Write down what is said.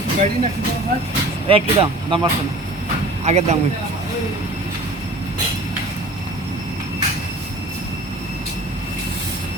একই দাম, দাম বাড়ছে না, আগের দাম।